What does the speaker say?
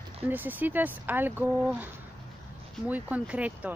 Necesitas algo muy concreto.